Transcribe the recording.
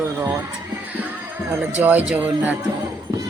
রথ। বলো জয় জগন্নাথ।